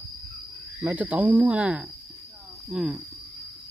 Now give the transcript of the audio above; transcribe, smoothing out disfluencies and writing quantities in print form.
Mày cho tao mua nè. Ừ.